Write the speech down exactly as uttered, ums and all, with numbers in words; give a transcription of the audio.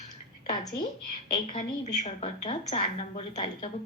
কাজেই এইখানে এই বিসর্গটা চার নম্বরে তালিকাভুক্ত।